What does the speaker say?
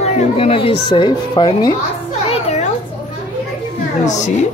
You're gonna be safe. Pardon me? Hey, girl. Let me see.